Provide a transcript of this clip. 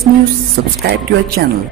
News, subscribe to our channel.